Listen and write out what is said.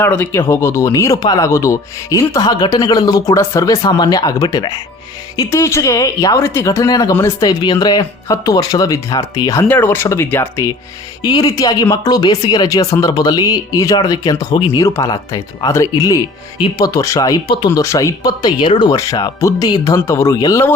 ಆಡೋದಕ್ಕೆ ಹೋಗೋದು, ನೀರು ಪಾಲಾಗೋದು, ಇಂತಹ ಘಟನೆಗಳೆಲ್ಲವೂ ಕೂಡ ಸರ್ವೇ ಸಾಮಾನ್ಯ ಆಗಿಬಿಟ್ಟಿದೆ. ಇತ್ತೀಚೆಗೆ ಯಾವ ರೀತಿ ಘಟನೆಯನ್ನು ಗಮನಿಸ್ತಾ ಇದ್ವಿ ಅಂದರೆ, 10 ವರ್ಷದ ವಿದ್ಯಾರ್ಥಿ, 12 ವರ್ಷದ ವಿದ್ಯಾರ್ಥಿ, ಈ ರೀತಿಯಾಗಿ ಮಕ್ಕಳು ಬೇಸಿಗೆ ರಜೆಯ ಸಂದರ್ಭದಲ್ಲಿ ಈಜಾಡೋದಕ್ಕೆ ಅಂತ ಹೋಗಿ ನೀರು ಪಾಲಾಗ್ತಾ ಇದ್ರು. ಆದರೆ ಇಲ್ಲಿ 20 ವರ್ಷ, 21 ವರ್ಷ, 22 ವರ್ಷ ಬುದ್ಧಿ ಇದ್ದಂಥವರು ಎಲ್ಲವೂ.